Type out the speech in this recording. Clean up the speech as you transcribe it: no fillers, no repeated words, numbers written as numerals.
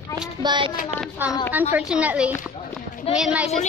But unfortunately, me and my sister.